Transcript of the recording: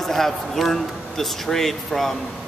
That have learned this trade from